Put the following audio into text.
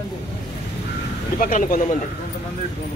ఇటు పక్కన కొంతమంది.